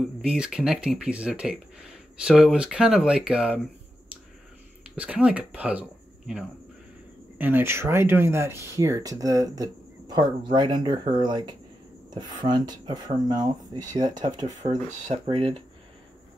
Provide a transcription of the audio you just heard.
These connecting pieces of tape. So it was kind of like a puzzle, you know. And I tried doing that here to the part right under her, like the front of her mouth. You see that tuft of fur that's separated?